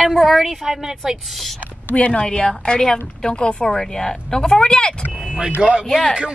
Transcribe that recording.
And we're already 5 minutes late. Shh. We had no idea. I already have, don't go forward yet. Don't go forward yet! Oh my God, well, you can